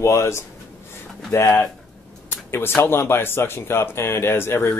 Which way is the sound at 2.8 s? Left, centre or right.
Left.